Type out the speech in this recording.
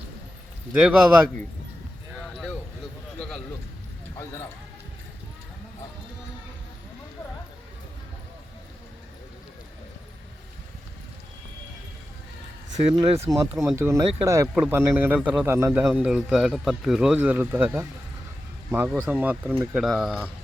జై బాబాకి. సీనరీస్ మాత్రం మంచిగా ఉన్నాయి. ఇక్కడ ఎప్పుడు 12 గంటల తర్వాత అన్నదానం జరుగుతుందట, ప్రతిరోజు జరుగుతుందట. మా కోసం మాత్రం ఇక్కడ.